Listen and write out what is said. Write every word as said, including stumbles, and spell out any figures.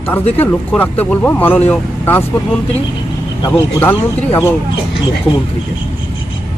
তার দিকে লক্ষ্য রাখতে বলবো মাননীয় ট্রান্সপোর্ট মন্ত্রী এবং প্রধানমন্ত্রী এবং মুখ্যমন্ত্রীকে।